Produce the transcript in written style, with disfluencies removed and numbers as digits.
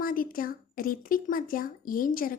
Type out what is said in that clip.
ఆదిత్య రిత్విక్ మధ్య ఏం జరగ.